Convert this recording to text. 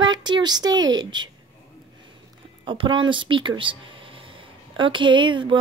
Back to your stage. I'll put on the speakers. Okay, well.